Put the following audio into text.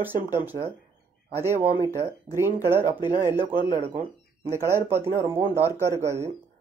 சிம்டம்ஸில் அதே வாமிட்டை green colour அப்படிலாம் yellow கலரில் இருக்கும். இந்த கலர் பார்த்தீங்கன்னா ரொம்பவும் டார்க்காக இருக்காது.